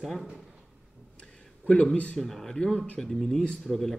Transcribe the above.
Quello missionario, cioè di ministro della